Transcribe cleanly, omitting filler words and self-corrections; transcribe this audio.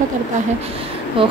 करता है।